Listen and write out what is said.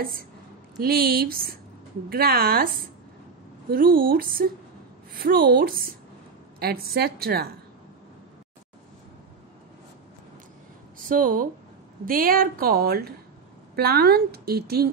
Leaves, grass, roots, fruits, etc. So they are called plant eating.